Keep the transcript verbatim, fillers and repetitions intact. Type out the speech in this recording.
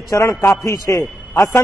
ચરણ કાફી છે. અસંખ્ય.